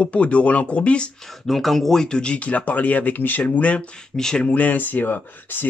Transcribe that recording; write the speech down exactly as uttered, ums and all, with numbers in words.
Propos de Rolland Courbis. Donc en gros, il te dit qu'il a parlé avec Michel Moulin. Michel Moulin, c'est euh, c'est.